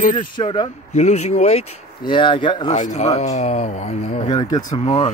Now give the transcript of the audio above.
You just showed up? You're losing weight? Yeah, I got a little too much. I know. I got to get some more.